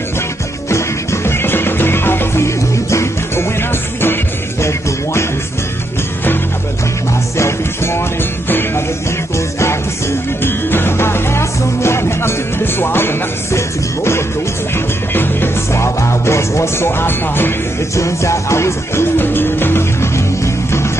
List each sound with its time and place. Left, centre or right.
0.7 s music: left
7.3 s music: left
17.9 s music: left